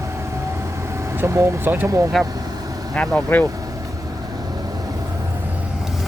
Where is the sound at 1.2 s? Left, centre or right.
Right.